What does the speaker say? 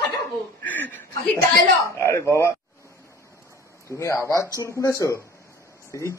খালি ডায়লগ। আরে বাবা, তুমি আবার চুল খুলেছো? সেই।